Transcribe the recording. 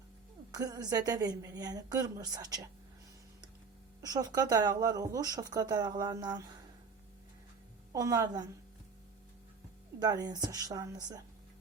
Zədə vermir, yəni qırmır saçı. Şotka daraqlar olur. Şotka daraqlarla, onlarla darayın saçlarınızı.